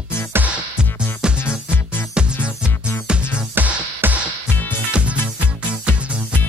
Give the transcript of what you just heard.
(no speech)